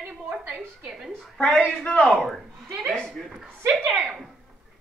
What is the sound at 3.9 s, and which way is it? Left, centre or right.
Speech, centre.